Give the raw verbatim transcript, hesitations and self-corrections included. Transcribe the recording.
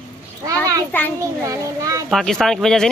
पाकिस्तान की पाकिस्तान की वजह से।